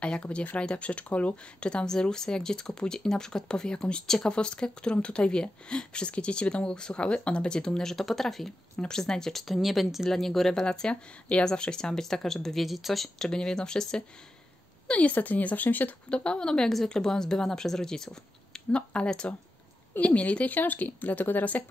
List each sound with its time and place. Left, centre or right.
0.0 s speech: left; by 13.3 s centre
13.3 s speech: centre
14.9 s a woman's voice: left
16.1 s speech: left
18.7 s speech: left
20.0 s a woman's voice: left